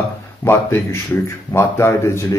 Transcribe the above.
Madde güçlük, madde ailecilik,